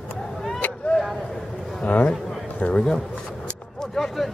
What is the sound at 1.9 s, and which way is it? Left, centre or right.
Speech, left.